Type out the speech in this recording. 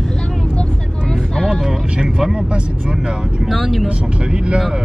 Là encore, ça commence. J'aime vraiment pas cette zone là, du Mans. Non, du Mans. Le centre-ville là.